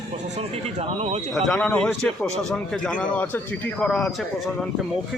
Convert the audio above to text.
প্রশাসনকে কি জানানো হয়েছে? জানানো হয়েছে, প্রশাসনকে জানানো আছে, চিঠি করা আছে প্রশাসনকে মৌখিক।